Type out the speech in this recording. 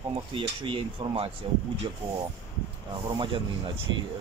Допомогти, якщо є інформація у будь-якого громадянина чи